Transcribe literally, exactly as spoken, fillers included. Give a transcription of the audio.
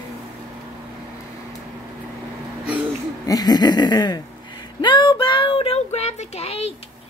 No, Bo, don't grab the cake.